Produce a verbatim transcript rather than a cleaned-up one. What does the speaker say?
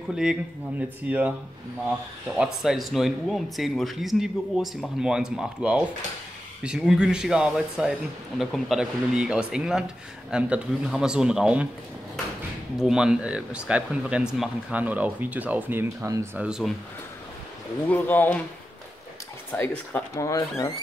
Kollegen, wir haben jetzt hier nach der Ortszeit ist neun Uhr, um zehn Uhr schließen die Büros, die machen morgens um acht Uhr auf. Bisschen ungünstige Arbeitszeiten und da kommt gerade der Kollege aus England. Ähm, da drüben haben wir so einen Raum, wo man äh, Skype-Konferenzen machen kann oder auch Videos aufnehmen kann. Das ist also so ein Ruheraum. Ich zeige es gerade mal. Ja.